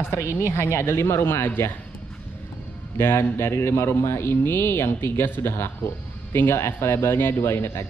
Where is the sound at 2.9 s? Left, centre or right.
Left.